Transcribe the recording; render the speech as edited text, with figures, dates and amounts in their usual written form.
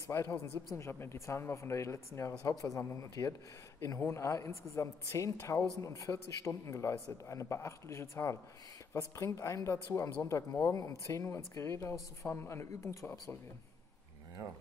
2017, ich habe mir die Zahlen mal von der letzten Jahreshauptversammlung notiert, in Hohenahr insgesamt 10.040 Stunden geleistet. Eine beachtliche Zahl. Was bringt einen dazu, am Sonntagmorgen um 10 Uhr ins Gerätehaus zu fahren und eine Übung zu absolvieren? Naja,